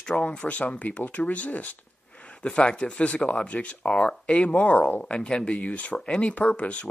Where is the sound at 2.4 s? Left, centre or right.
Left.